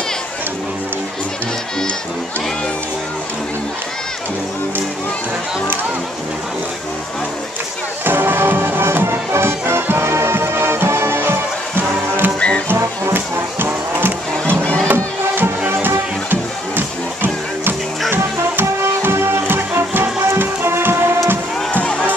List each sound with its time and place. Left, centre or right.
8.0 s music: right
12.4 s music: left
12.6 s music: right